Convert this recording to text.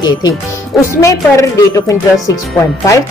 किए थे, उसमें पर rate of interest 6.5।